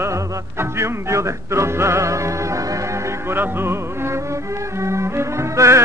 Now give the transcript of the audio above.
Se hundió destrozado mi corazón.